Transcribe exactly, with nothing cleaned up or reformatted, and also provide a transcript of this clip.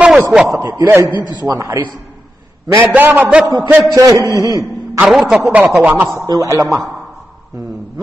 Dhan way isku waafaqeen. Ilaahay diintiisu waa naxariis. Maadaama dadku ka jaahil yihiin, carruurta ku dhalata waa nasr ee waxla maaha.